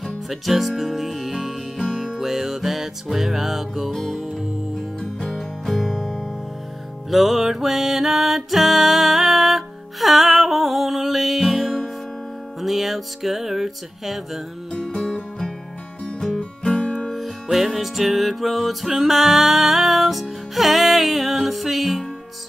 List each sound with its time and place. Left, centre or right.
0.0 s music: centre
14.7 s music: centre
17.1 s music: centre